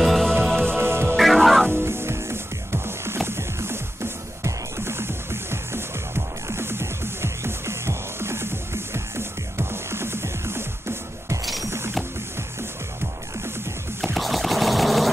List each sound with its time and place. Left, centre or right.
0.0 s music: centre
0.7 s music: right
1.1 s music: centre
1.7 s music: right
14.0 s a sound: centre